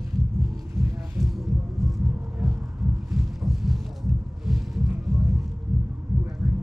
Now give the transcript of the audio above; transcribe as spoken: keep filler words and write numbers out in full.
Yeah. Whoever.